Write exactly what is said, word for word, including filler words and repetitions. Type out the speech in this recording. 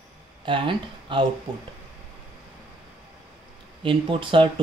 and output. Inputs are two.